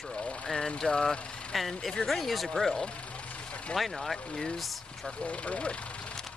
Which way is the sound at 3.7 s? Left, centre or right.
Centre.